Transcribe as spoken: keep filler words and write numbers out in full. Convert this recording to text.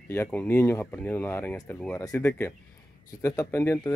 Y ya con niños aprendiendo a nadar en este lugar. Así de que si usted está pendiente de